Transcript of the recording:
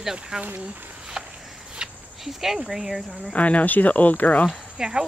Little pony. She's getting gray hairs on her. I know, she's an old girl. Yeah, how